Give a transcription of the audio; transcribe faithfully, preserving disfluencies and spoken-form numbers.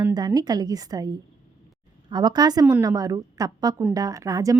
ఆనందాన్ని కలిగిస్తాయి. అవకాశం ఉన్నవారు తప్పకుండా రాజ.